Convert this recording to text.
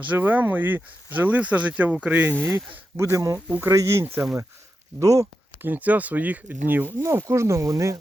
Живемо і жили все життя в Україні, і будемо українцями до кінця своїх днів. Ну, а в кожного вони.